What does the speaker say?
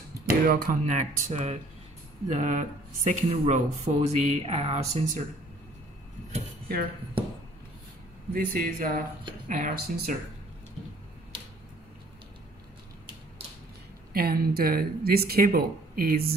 We will connect the second row for the IR sensor. Here, this is a IR sensor. And this cable is